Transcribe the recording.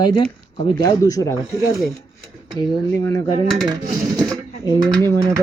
কবে দাও 200 টাকা, ঠিক আছে? এই জন্যই মনে করেন যে, এই জন্যই মনে।